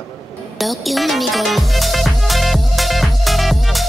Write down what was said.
You make me go.